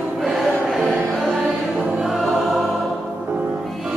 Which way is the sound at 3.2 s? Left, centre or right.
Right.